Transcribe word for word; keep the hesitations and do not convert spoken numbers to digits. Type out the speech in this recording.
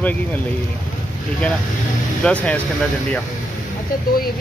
रुपये की मिल रही है, ठीक है ना। दस हैं इसके अंदर झंडिया। अच्छा दो ये भी।